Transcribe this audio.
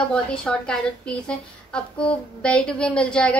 बहुत ही short gathered pleats है, आपको बेल्ट भी मिल जाएगा।